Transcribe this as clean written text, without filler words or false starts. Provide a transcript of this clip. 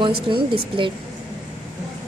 On screen displayed.